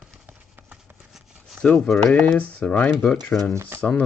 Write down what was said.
Silver is Ryan Bertrand,